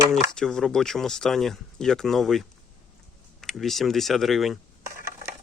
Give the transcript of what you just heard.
Повністю в робочому стані, як новий. 80 гривень.